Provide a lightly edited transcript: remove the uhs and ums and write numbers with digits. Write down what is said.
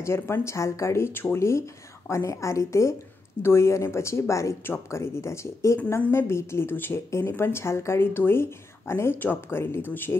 ગાજર પણ છાલ કાઢી, છોલી અને આ રીતે ધોઈ અને પછી બારીક ચોપ કરી દીધા છે. એક નંગ મેં બીટ લીધું છે, એને પણ છાલ કાઢી, ધોઈ અને ચોપ કરી લીધું છે.